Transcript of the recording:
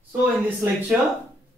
So in this lecture,